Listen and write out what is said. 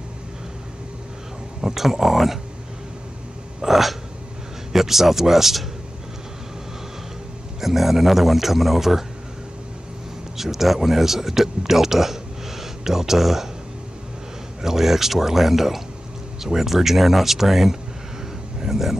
Oh, come on. Yep, Southwest. And then another one coming over. See what that one is. Delta. Delta LAX to Orlando. So we had Virgin Air not spraying, and then